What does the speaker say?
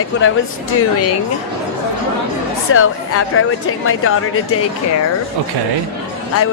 What I was doing. So after I would take my daughter to daycare, Okay. I